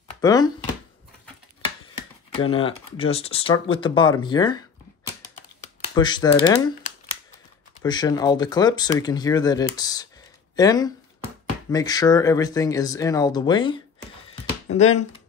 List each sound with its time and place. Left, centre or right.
0.2 s speech: centre
2.3 s speech: centre
5.9 s speech: centre
7.8 s speech: centre
14.3 s a sound: left